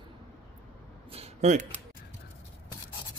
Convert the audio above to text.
All right.